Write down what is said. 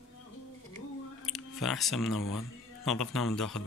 فأحسن من أول. نظفناه من داخل.